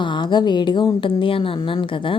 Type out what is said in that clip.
బాగా వేడిగా ఉంటుంది అని అన్నాను కదా.